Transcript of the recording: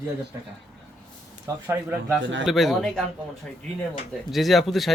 2000 টাকা। সব শাড়িগুলো গ্লাস, অনেক আনকমন শাড়ি, গ্রিনের মধ্যে। যে যে আপুদের।